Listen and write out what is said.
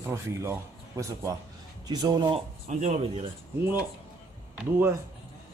Profilo, questo qua. Ci sono, andiamo a vedere, 1, 2,